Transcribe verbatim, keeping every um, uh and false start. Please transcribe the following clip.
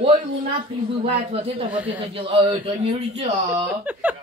Ой, луна прибывает, вот это, вот это дело, а это нельзя.